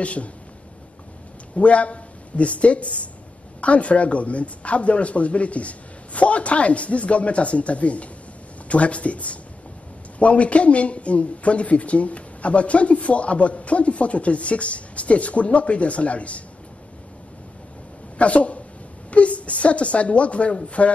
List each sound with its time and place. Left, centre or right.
0.0 s speech: left
1.5 s speech: left
18.1 s speech: left